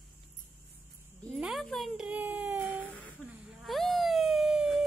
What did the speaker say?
என்ன பண்ற?